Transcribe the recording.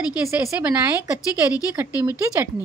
तरीके से इसे बनाएं कच्ची कैरी की खट्टी मीठी चटनी।